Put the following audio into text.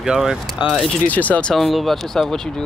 Going. Introduce yourself, tell them a little about yourself, what you do,